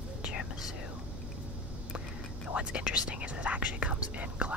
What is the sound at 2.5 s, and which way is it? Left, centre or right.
Speech, right.